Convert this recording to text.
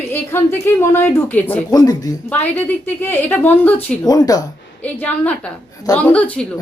এখান থেকেই মনে হয় ঢুকেছে। মানে কোন দিক দিয়ে? বাইরের দিক থেকে। এটা বন্ধ ছিল। কোনটা? এই জানলাটা বন্ধ ছিল।